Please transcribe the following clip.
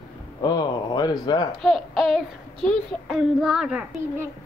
Oh, what is that? It is juice and water. We mix.